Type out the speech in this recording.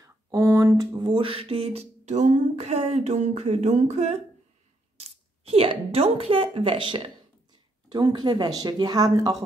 Und wo steht dunkel, dunkel, dunkel? Hier, dunkle Wäsche. Dunkle Wäsche. Wir haben auch